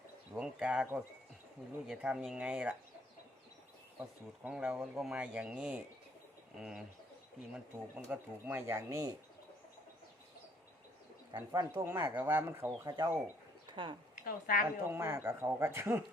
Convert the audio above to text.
หลวงตาก็ไม่รู้จะทำยังไงล่ะ ก็สูตรของเรามันก็มาอย่างนี้ ที่มันถูกมันก็ถูกมาอย่างนี้ กันฟันท่งมากกับว่ามันเขาข้าเจ้า ค่ะ 93 ฟันท่งมากกับเขาข้าเจ้า